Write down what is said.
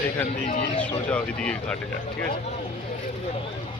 এখান দিয়ে গিয়ে সোজা ওইদিকে ঘাটে যায়, ঠিক আছে।